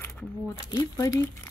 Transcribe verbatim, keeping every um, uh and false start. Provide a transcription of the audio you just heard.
Вот, и парик.